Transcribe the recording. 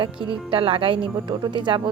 ক্লিপটা লাগাই নিব, টোটোতে যাব।